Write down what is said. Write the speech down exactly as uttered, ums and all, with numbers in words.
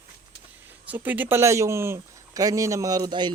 So pwede pala yung karne ng mga Rhode Island.